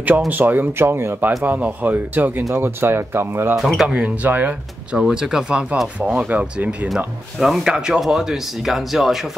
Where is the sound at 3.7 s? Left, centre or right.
Centre.